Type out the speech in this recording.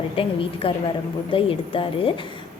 எங்கள் வீட்டுக்காரர் வரும்போது தான் எடுத்தார்.